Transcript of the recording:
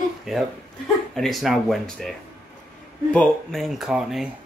Yep. And it's now Wednesday. But me and Courtney